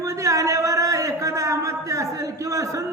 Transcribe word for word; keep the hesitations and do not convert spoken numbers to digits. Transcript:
मध्ये आल्यावर एखादा अमात्य असेल किंवा संत.